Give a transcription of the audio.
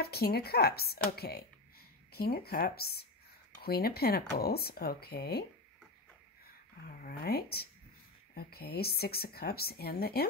King of Cups. Okay. King of Cups, Queen of Pentacles. Okay. All right. Okay, Six of Cups and the